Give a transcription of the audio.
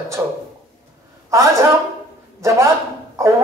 बच्चों, आज हम जमात।